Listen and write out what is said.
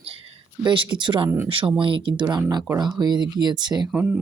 বেশ কিছু সময়ে কিন্তু রান্না করা হয়ে গিয়েছে এখন।